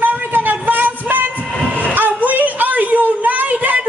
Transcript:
American advancement, and we are united.